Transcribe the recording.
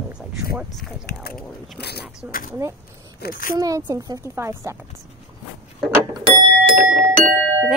Like shorts, because I will reach my maximum limit. It's 2 minutes and 55 seconds.